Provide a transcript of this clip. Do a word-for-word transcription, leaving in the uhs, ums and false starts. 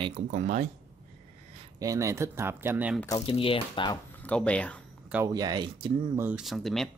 Này cũng còn mới. Cây này thích hợp cho anh em câu trên ghe, tàu, câu bè, câu dài chín mươi xăng ti mét.